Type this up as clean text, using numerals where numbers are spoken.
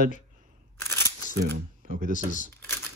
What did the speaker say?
Soon. Okay, this is.